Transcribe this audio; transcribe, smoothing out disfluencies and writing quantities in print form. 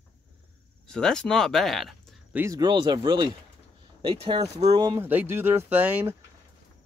So that's not bad. These girls have really, they tear through them. They do their thing.